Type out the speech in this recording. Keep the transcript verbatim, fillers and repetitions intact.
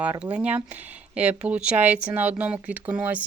Забарвлення. Получається на одному квітконосі.